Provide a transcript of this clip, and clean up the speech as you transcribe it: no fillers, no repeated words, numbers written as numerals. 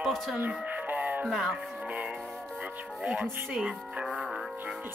Bottom mouth, you can see.